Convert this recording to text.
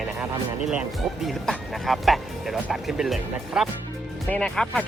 นะฮะทำงานได้แรงครบดีหรือเปล่านะครับแต่เดี๋ยวเราตัดขึ้นไปเลยนะครับ นี่นะครับ